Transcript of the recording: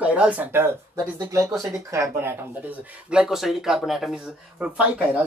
Chiral center, that is the glycosidic carbon atom, that is glycosidic carbon atom is 5 chiral.